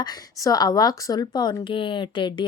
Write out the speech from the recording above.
So ಅವಾಗ ಸ್ವಲ್ಪ ಅವನಿಗೆ ಟೆಡ್ಡಿ.